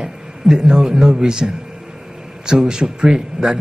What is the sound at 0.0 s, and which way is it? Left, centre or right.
A man's voice, centre.